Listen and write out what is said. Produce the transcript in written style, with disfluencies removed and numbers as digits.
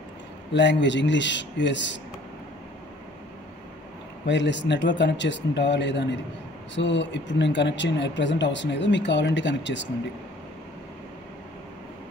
Language English US. Wireless network connect చేసుకుంటావా లేదా అనేది. సో ఇప్పుడు నేను కనెక్ట్ చేయను, అట్ ప్రజెంట్ అవసరం లేదు, మీకు కావాలంటే కనెక్ట్ చేసుకోండి.